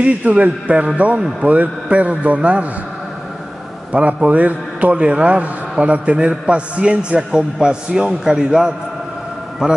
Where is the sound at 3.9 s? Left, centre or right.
Right.